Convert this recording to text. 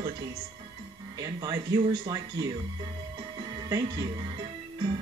And by viewers like you. Thank you.